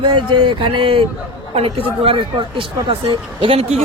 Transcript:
যে এখানে অনেক কিছু ঘোরার স্পট আছে। এখানে কি কি?